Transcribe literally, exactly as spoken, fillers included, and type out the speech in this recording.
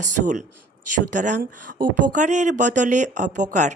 রাসূল। সুতরাং উপকারের বদলে অপকার।